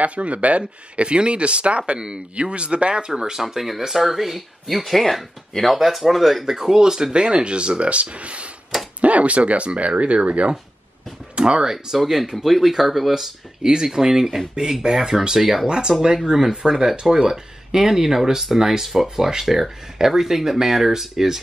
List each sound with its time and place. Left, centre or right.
0.0 s speech: right; by 3.4 s centre
3.4 s speech: centre; by 11.6 s right
11.6 s speech: centre
15.6 s speech: centre